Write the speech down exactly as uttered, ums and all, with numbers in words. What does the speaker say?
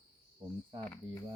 ผมทราบดีว่า